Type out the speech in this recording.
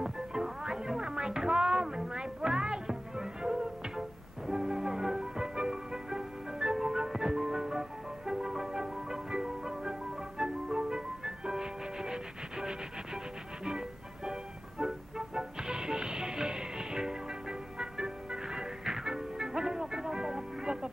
Oh, I want my comb and my brush.